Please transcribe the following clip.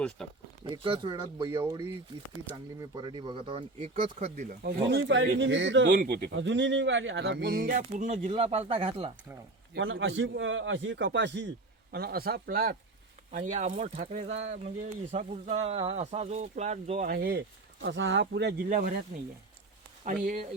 टाकतो. एकाच वेळात एवढी इतकी चांगली मी पराठी बघत आहो आणि एकच खत दिलं. अजूनही पाहिली नाही मी कुठं. दोन पोते फक्त. अजूनही नाही पाहिली. आता पूर्ण पूर्ण जिल्हा पालता घातला, पण अशी अशी कपाशी आणि असा प्लाट आणि या अमोल ठाकरेचा म्हणजे इसापूरचा असा जो प्लाट जो आहे, असा हा पुऱ्या जिल्ह्याभरात नाही आहे. आणि हे.